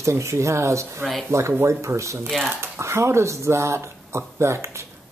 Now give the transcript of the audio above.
Things she has, like a white person. Yeah. How does that affect